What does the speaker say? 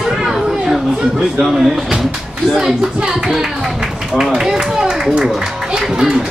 Unfortunately, complete domination. 7, 6, 5, 4, 3.